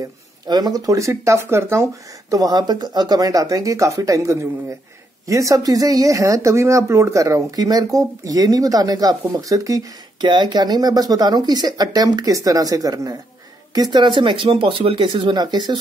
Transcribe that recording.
अगर मैं थोड़ी सी टफ करता हूं तो वहां पे कमेंट आते हैं कि काफी टाइम कंज्यूमिंग है। ये सब चीजें ये हैं तभी मैं अपलोड कर रहा हूं कि मेरे को ये नहीं बताने का आपको मकसद कि क्या है क्या नहीं, मैं बस बता रहा हूं कि इसे अटेम्प्ट किस तरह से करना है, किस तरह से maximum possible cases बना के इसे।